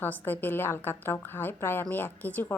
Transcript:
সস্তায় পেলে আলকাতরাও খায়। প্রায় আমি 1 কেজি।